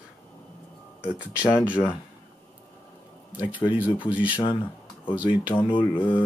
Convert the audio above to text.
To change actually the position of the internal